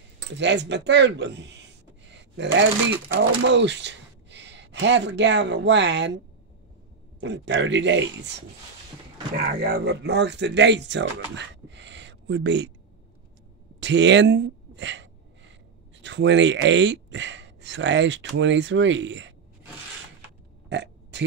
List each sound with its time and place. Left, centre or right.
0.4 s speech: right
3.1 s speech: right
7.2 s speech: right
9.4 s speech: right
13.7 s speech: right
20.6 s burping: right